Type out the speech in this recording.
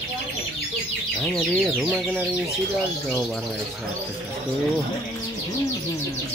Hanya di Rumah Kenari Sidoarjo, warna 100 bosku.